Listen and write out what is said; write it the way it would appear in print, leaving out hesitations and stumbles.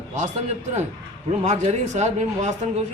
వాస్తవం చెప్తున్నాను. ఇప్పుడు మాకు జరిగింది సార్, మేము వాస్తవం గురించి.